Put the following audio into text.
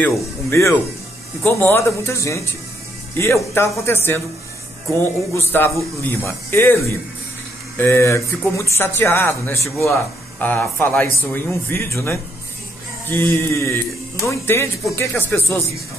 O meu, incomoda muita gente. E é o que está acontecendo com o Gusttavo Lima. Ele ficou muito chateado, né? Chegou a falar isso em um vídeo, né? Que não entende por que que as pessoas